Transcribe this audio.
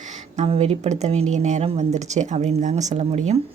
நாம் வெளிப்படுத்த வேண்டிய நேரம் வந்துருச்சு அப்படின்னு தாங்க சொல்ல முடியும்.